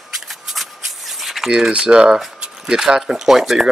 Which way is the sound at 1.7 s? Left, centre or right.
Right.